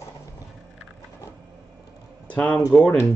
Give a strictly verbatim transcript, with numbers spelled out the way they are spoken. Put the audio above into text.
Tom Gordon.